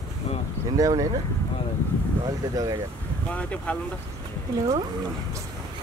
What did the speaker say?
हिँड्दै आउने होइन? अलिकति अगाडि। त्यो फाल्नु त। हेलो।